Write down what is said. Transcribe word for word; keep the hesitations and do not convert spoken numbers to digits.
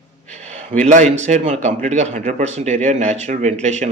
Villa inside మనకు కంప్లీట్గా hundred percent area natural ventilation.